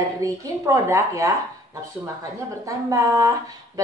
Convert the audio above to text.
Dari King Product ya, nafsu makannya bertambah.